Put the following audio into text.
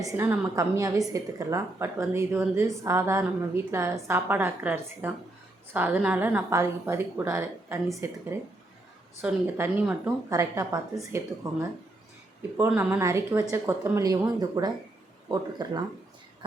அரிசினா நம்ம கம்மியாகவே சேர்த்துக்கலாம். பட் வந்து இது வந்து சாதா நம்ம வீட்டில் சாப்பாடு ஆக்குற அரிசி தான். ஸோ அதனால் நான் பாதிக்கு பாதி கூட தண்ணி சேர்த்துக்கிறேன். ஸோ நீங்கள் தண்ணி மட்டும் கரெக்டாக பார்த்து சேர்த்துக்கோங்க. இப்போது நம்ம நறுக்கி வச்ச கொத்தமல்லியவும் இது கூட போட்டுக்கிடலாம்.